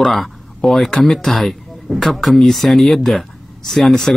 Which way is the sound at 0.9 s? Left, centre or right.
Centre.